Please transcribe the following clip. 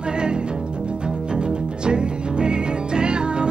Take me down.